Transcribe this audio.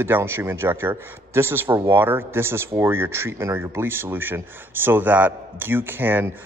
The downstream injector. This is for water. This is for your treatment or your bleach solution so that you can